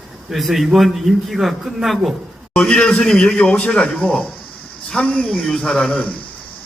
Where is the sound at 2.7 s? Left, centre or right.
Centre.